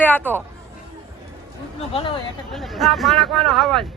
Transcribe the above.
આ તો આ પાણકવાનો હવન.